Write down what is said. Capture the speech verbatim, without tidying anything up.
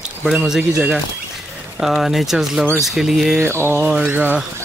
बड़े मज़े की जगह है नेचर्स लवर्स के लिए और।